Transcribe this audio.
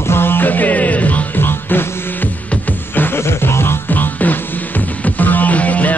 Cooking.